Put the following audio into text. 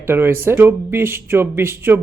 একটা রয়েছে 24 24।